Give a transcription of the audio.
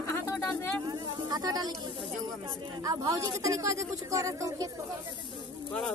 हाथ डाल दे, हाथ डाल की। आ भौजी के तनी कह दे कुछ करत तो।